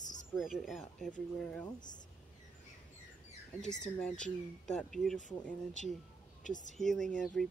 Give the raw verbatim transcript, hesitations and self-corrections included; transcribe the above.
Spread it out everywhere else. And just imagine that beautiful energy just healing every